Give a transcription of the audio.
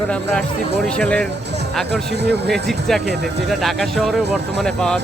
আমরা আসছি বরিশালের আকর্ষণীয় ম্যাজিক চা খেতে, যেটা ঢাকা শহরেও বর্তমানে পাওয়া।